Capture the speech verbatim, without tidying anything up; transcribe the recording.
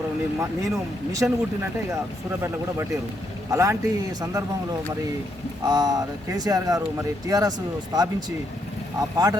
నేను మిషన్ కుట్టినంటే ఇక సూర్యాపేటలో కూడా పట్టారు. అలాంటి సందర్భంలో మరి ఆ కేసీఆర్ గారు మరి టీఆర్ఎస్ స్థాపించి ఆ పాట.